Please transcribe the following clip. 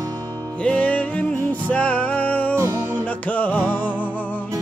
เห็นสาวนคร